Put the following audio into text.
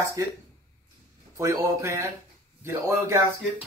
Gasket for your oil pan. Get an oil gasket.